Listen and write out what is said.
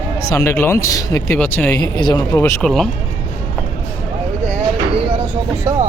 Sundeck launch দেখতেই পাচ্ছেন, এই যে আমরা প্রবেশ করলাম। সমস্যা।